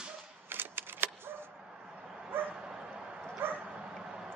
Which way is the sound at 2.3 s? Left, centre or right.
Right.